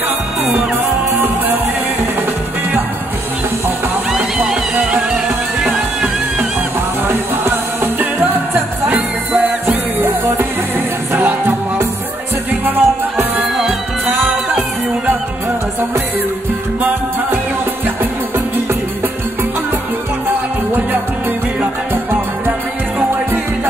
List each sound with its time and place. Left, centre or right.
1.1 s music: right
4.1 s music: centre
7.1 s music: right
8.8 s music: right
20.2 s music: right